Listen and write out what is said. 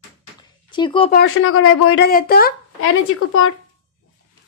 চিকু পড়াশোনা করবে, বইটা দে তো। এনে চিকু পড়।